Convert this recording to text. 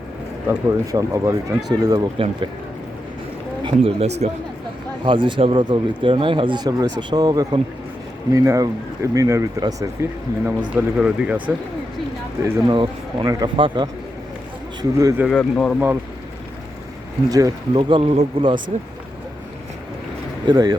তারপর ইনশাআল্লাহ আবার রিটার্ন চলে যাব ক্যাম্পে। আলহামদুলিল্লাহ, আজকে হাজি সাহেবরা তো ভিতরে নাই, হাজি সাহেবরা এসে সব এখন মিনার ভিতরে আছে আর কি, মিনা মুজদালিফার ওইদিকে আছে। তো এই জন্য অনেকটা ফাঁকা। শুধু এই জায়গার নর্মাল যে লোকাল লোকগুলো আছে এরাই।